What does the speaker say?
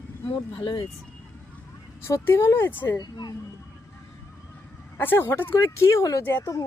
Mood ভালো হয়েছে। সত্যি ভালো হয়েছে? আচ্ছা, হঠাৎ করে কি হলো যে এত?